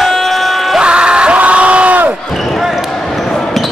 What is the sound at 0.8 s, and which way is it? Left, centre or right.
Crowd, centre.